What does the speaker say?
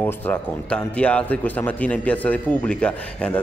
Mostra con tanti altri questa mattina in Piazza Repubblica è andata.